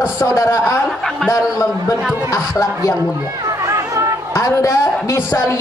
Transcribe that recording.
Persaudaraan dan membentuk akhlak yang mulia. Anda bisa.